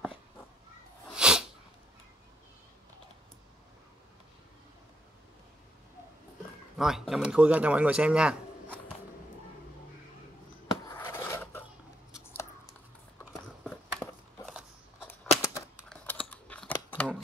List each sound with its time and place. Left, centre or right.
1.1 s sneeze: centre
6.8 s speech: centre
10.9 s a sound: centre
12.1 s chewing: centre
13.2 s a sound: centre
15.0 s scissors: centre